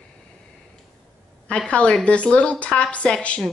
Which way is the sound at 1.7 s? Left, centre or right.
Left.